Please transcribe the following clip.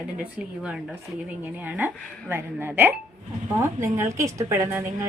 അതിന്റെ സ്ലീവ് ഉണ്ടോ? സ്ലീവ് ഇങ്ങനെയാണ് വരുന്നത്. അപ്പോൾ നിങ്ങൾക്ക് ഇഷ്ടപ്പെടുന്ന, നിങ്ങൾ